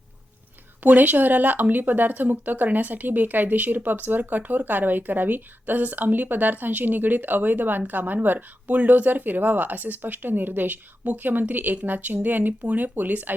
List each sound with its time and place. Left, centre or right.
0.8 s speech: right